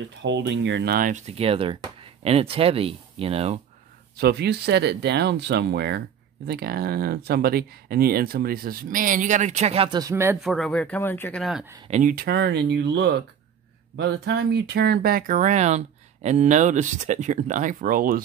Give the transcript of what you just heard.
Just holding your knives together, and it's heavy, you know. So if you set it down somewhere, you think, somebody, and somebody says, man, you got to check out this Medford over here. Come on, check it out. And you turn and you look. By the time you turn back around and notice that your knife roll is